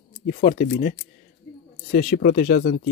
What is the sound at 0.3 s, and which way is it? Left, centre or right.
Speech, left.